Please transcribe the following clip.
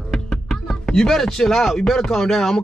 You better chill out. You better calm down. I'm going to